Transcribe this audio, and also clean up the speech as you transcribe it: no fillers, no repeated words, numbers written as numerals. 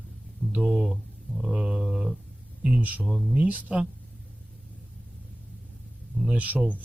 до іншого міста. Знайшов.